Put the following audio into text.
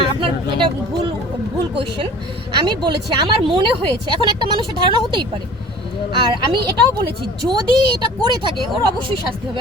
আপনার এটা ভুল ভুল কোয়েশ্চেন। আমি বলেছি আমার মনে হয়েছে, এখন একটা মানুষের ধারণা হতেই পারে। আর আমি এটাও বলেছি যদি এটা করে থাকে ওর অবশ্যই শাস্তি হবে।